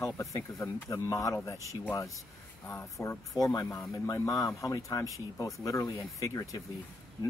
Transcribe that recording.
Help but think of the model that she was for my mom. And my mom, how many times she both literally and figuratively